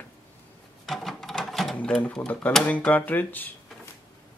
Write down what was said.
And then for the coloring cartridge.